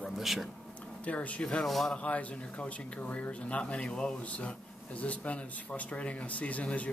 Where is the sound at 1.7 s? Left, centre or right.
Centre.